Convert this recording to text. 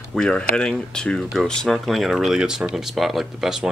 We are heading to go snorkeling at a really good snorkeling spot, like the best one.